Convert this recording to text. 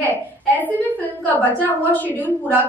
है। ऐसे में फिल्म का बचा हुआ शेड्यूल पूरा।